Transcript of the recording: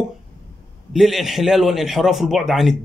للانحلال والانحراف والبعد عن الدين.